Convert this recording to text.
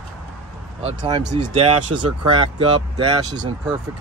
A lot of times these dashes are cracked up. Dash is in perfect